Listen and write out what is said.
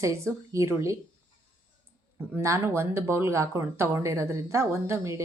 Size ಈರುಳ್ಳಿ. ನಾನು ಒಂದು ಬೌಲ್ಗೆ ಹಾಕೊಂಡು ತೊಗೊಂಡಿರೋದ್ರಿಂದ ಒಂದು ಮೀಡಿಯಮ್.